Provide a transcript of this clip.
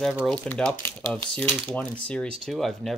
Ever opened up of Series 1 and Series 2. I've never